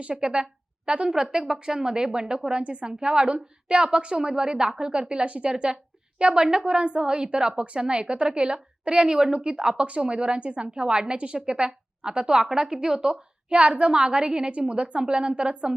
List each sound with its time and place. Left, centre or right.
0.0 s a woman's voice: right
1.1 s a woman's voice: centre
13.5 s a woman's voice: right